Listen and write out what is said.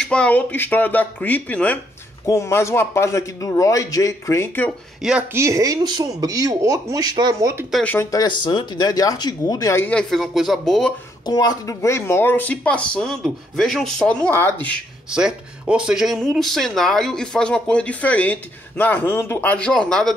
Para outra história da Creep, não é? Com mais uma página aqui do Roy J. Krenkel. E aqui, Reino Sombrio, uma história muito interessante, né? De Art Gooden, aí fez uma coisa boa, com a arte do Gray Morrow se passando, vejam só, no Hades, certo? Ou seja, ele muda o cenário e faz uma coisa diferente, narrando a jornada.